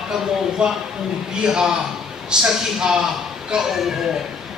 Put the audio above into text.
Ka ngou uva, pumpi ha, sakhi ha, ka o ho.